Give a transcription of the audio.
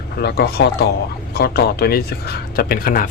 แล้วก็ข้อต่อตัวนี้จะเป็นขนาด